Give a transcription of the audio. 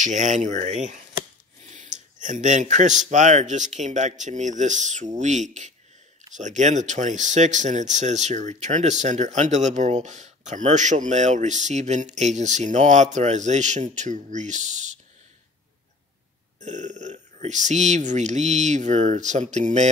January. And then Chris Speier just came back to me this week. So again, the 26th, and it says here, return to sender, undeliverable commercial mail receiving agency, no authorization to receive, relieve, or something mail.